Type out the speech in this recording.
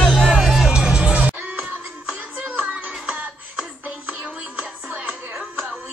And now the dudes are lining up, 'cause they hear we got swagger, but we